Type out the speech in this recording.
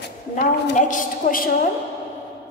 Now next question.